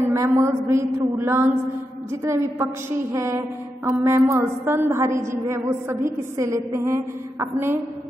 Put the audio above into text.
And mammals breathe through lungs. जितने भी पक्षी है, मैमल्स, स्तनधारी जीव है, वो सभी किससे लेते हैं? अपने।